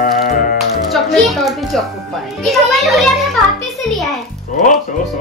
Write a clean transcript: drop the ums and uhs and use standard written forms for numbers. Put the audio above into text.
Chocolate naughty choco pie. ये हमारे लिया था, वापस से लिया है।